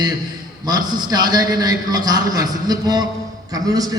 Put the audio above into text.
Marxist ആചാര്യനായിട്ടുള്ള Karl marks ഇന്നിപ്പോൾ communist.